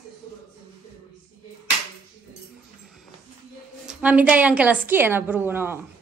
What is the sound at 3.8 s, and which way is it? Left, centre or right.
A woman's voice, centre.